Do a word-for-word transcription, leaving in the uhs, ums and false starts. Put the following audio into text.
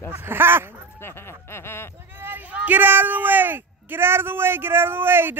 Get out of the way! Get out of the way! Get out of the way!